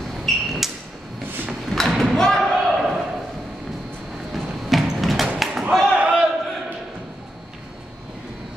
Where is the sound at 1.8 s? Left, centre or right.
Centre.